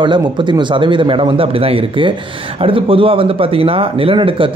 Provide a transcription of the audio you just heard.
33% இடம் வந்து அப்படி தான் இருக்குது. அடுத்து பொதுவாக வந்து பார்த்திங்கன்னா நிலநடுக்க.